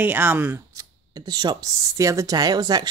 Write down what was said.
At the shops the other day, it was actually